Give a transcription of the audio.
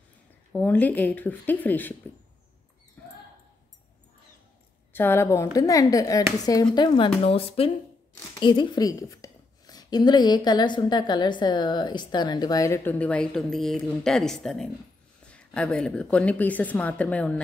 Only 850 free shipping. చాలా బాగుంటుంది. And at the same time one nose pin, ఇది free gift. ఇందులో ఏ colours ఉంటే ఆ కలర్స్ ఇస్తానండి. వైలెట్ ఉంది, వైట్ ఉంది, ఏది ఉంటే అది ఇస్తాను నేను. అవైలబుల్ కొన్ని పీసెస్ మాత్రమే ఉన్నాయి.